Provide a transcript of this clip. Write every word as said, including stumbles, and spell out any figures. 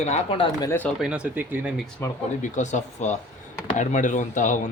ಇದನ್ನ ಹಾಕೊಂಡಾದ್ಮೇಲೆ ಸ್ವಲ್ಪ ಇನ್ನೊಂದ್ಸತಿ ಕ್ಲೀನಾಗಿ ಮಿಕ್ಸ್ ಮಾಡ್ಕೊಳ್ಳಿ, because of add ಮಾಡಿರುವಂತಹ.